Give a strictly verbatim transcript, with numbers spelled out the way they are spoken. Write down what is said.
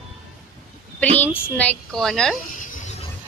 Prince snack corner.